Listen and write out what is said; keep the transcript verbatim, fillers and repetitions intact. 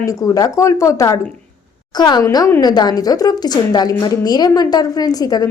కూడా కోల్పోతాడు. కావున ఉన్న దానితో తృప్తి చెందాలి. మరి మీరేమంటారు ఫ్రెండ్స్? ఈ కథ?